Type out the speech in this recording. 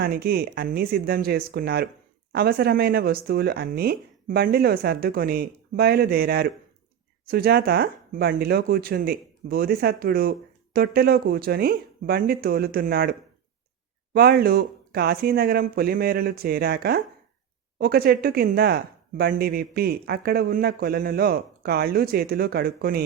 అన్నీ సిద్ధం చేసుకున్నారు. అవసరమైన వస్తువులు అన్నీ బండిలో సర్దుకొని బయలుదేరారు. సుజాత బండిలో కూర్చుంది. బోధిసత్వుడు తొట్టెలో కూర్చొని బండి తోలుతున్నాడు. వాళ్ళు కాశీనగరం పొలిమేరలు చేరాక ఒక చెట్టు కింద బండి విప్పి అక్కడ ఉన్న కొలనులో కాళ్ళు చేతులు కడుక్కొని.